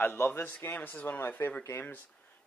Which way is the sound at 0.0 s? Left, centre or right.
Left.